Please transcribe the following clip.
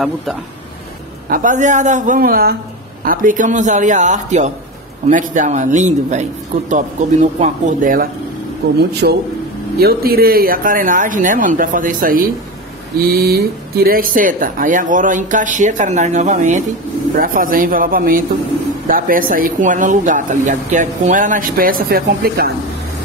Botar. Rapaziada, vamos lá. Aplicamos ali a arte, ó. Como é que tá, mano? Lindo, velho. Ficou top. Combinou com a cor dela. Ficou muito show. Eu tirei a carenagem, né, mano, pra fazer isso aí. E tirei a seta. Aí agora encaixei a carenagem novamente pra fazer o envelopamento da peça aí com ela no lugar, tá ligado? Porque com ela nas peças fica complicado.